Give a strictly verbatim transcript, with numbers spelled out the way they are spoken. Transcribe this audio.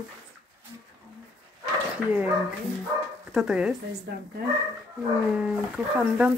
Pięknie. Kto to jest? To jest Dante. Jej, kochany Dante.